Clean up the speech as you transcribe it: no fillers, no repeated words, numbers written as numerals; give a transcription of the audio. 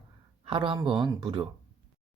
하루 한 번 무료.